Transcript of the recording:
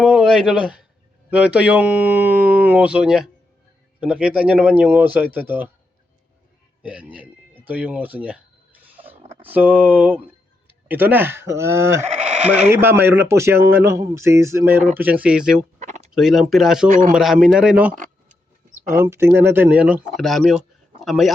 Mga idol, oh. So ito yung nguso niya. So nakita niyo naman yung nguso ito. Yan, yan. Ito yung nguso niya. So ito na. Ang iba mayroon na po siyang ano, mayroon na po siyang sisiw. So ilang piraso, oh, marami na rin, oh. Tingnan natin, yan oh, kadami oh. May